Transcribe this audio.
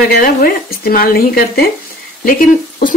वगैरह वो इस्तेमाल नहीं करते, लेकिन उसमें।